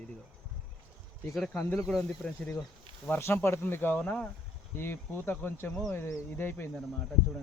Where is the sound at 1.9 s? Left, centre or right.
Centre.